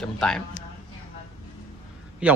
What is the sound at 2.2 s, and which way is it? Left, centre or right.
Speech, centre.